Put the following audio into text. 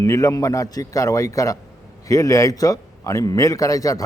निलंबनाची कारवाई करा. हे लिहायचं आणि मेल करायचा.